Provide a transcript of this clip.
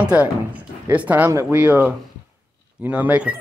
Contact me. It's time that we, you know, make a